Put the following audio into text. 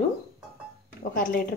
ఒక అర లీటర్.